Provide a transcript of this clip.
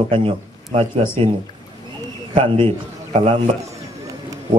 Kĩvathũkany'o ma Kyuasini, Kanthi, Kalamba.